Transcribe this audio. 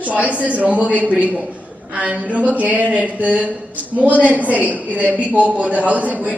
Choices ரொம்பவே பிடிக்கும். And ரொம்ப கேர் எடுத்து, மோர் தென் சரி இது எப்படி போக போகுது, ஹவுஸ்.